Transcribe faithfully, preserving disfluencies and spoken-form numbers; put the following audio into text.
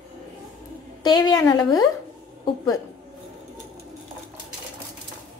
தேவையான அளவு உப்பு.